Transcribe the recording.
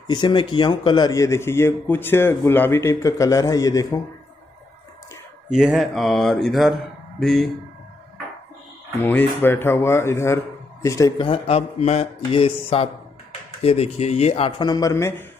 इसे मैं किया हूँ कलर। ये देखिए, ये कुछ गुलाबी टाइप का कलर है, ये देखो ये है। और इधर भी मोहित बैठा हुआ, इधर इस टाइप का है। अब मैं ये 7, ये देखिए, ये 8वां नंबर में।